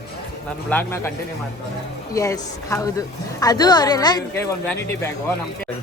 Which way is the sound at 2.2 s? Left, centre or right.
Centre.